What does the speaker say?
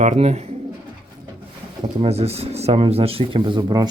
Czarny. Natomiast jest samym znacznikiem bez obrączki.